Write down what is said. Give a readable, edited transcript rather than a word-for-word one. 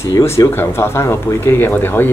少少強化翻個背肌嘅，我哋可以。